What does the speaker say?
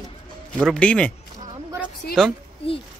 Group D में? हम group C. तुम? ई।